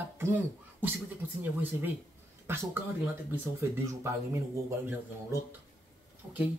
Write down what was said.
Ap pran w, ou sipoze kontinye voye CV. Paske ou ka antre nan antrepriz sa ou fè 2 jou ou pa renmen l, ou pral oblije antre nan yon lòt. Ok?